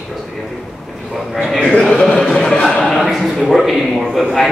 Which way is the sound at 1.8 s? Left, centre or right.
Centre.